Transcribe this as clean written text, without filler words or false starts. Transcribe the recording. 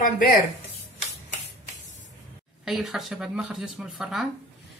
بارد. هاي الحرشه بعد ما خرجت من الفران.